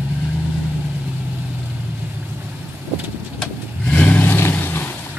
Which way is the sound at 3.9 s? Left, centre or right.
Left.